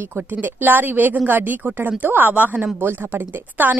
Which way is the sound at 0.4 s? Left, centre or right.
Right.